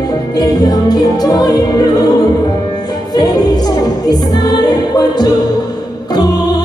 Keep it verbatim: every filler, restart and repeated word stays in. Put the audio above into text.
Degli occhi tuoi blu, felice di stare qua giù.